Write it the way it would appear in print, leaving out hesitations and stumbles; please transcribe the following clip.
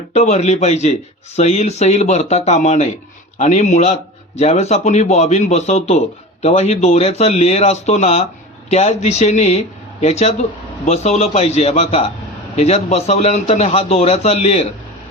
घट्ट भरली पाहिजे, सैल सैल भरता कामा नये. आणि मुळात ज्यावेळेस आपण ही बॉबिन बसवतो तेव्हा ही दोऱ्याचा लेअर असतो ना, त्याच दिशेने याच्यात बसवलं पाहिजे. बघा, ह्याच्यात बसवल्यानंतर हा दोऱ्याचा लेअर.